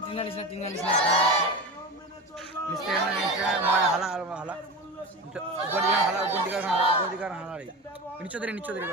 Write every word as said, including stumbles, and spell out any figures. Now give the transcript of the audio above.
তিনটা নিস না, তিনটা নিস না, নিচে না, নিচে হালা হালা, উপর দিকে হালা, উপর দিকে হালা, উপর দিকে হালা রে, নিচে ধরে, নিচে ধরে।